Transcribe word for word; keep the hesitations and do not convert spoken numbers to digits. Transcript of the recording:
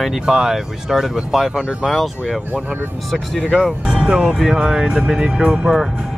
ninety-five. We started with five hundred miles. We have one hundred sixty to go. Still behind the Mini Cooper.